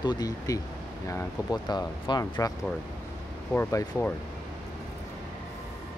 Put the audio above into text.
2DT. Yan, Kubota Farm Tractor 4x4.